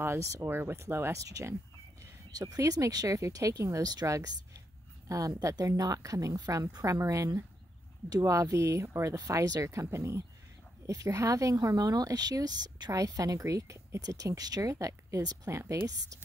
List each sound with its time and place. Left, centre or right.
0.2 s speech: right
0.5 s speech: right
2.3 s speech: right
6.8 s speech: right
10.9 s speech: right
12.9 s speech: right